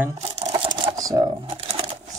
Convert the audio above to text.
So.